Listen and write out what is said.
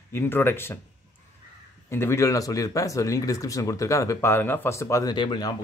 Introduction இந்த வீடியோவில் நான் சொல்லியிருப்பேன். So link description கொடுத்துருக்கேன், அதை போய் பாருங்கள். ஃபஸ்ட்டு பார்த்து இந்த டேபிள் ஞாபகம்.